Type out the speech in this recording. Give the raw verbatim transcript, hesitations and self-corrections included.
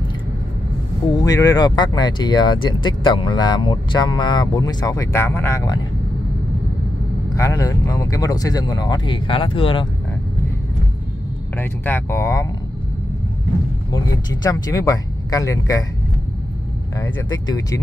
Khu Helium Royal Park này thì uh, diện tích tổng là một trăm bốn mươi sáu phẩy tám ha các bạn nhé. Khá là lớn, mà một cái mật độ xây dựng của nó thì khá là thưa thôi. Đấy. Ở đây chúng ta có một nghìn chín trăm chín mươi bảy căn liền kề. Đấy, diện tích từ chín.